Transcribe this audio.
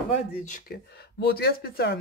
Водички. Вот я специально.